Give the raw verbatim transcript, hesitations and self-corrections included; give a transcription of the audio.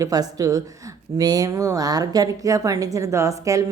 First మేము ఆర్గానిక్గా పండించిన దోసకాయలు.